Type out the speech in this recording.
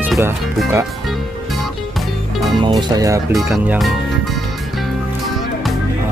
Sudah buka. Mau saya belikan yang.